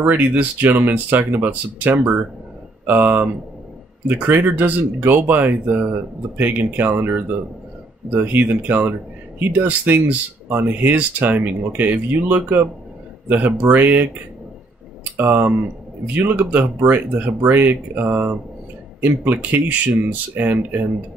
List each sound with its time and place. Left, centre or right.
0.0 s speech: right
15.1 s speech: right
20.4 s speech: right